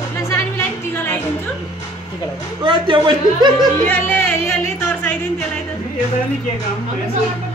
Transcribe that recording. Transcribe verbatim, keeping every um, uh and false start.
ल सानवीलाई पनि टिका लगाइदिन्छु। टिका लगाइदिनु। ओ, त्यो पनि। यसले यसले तर्साइदियो नि त्यसलाई त। यता नि के काम होइन।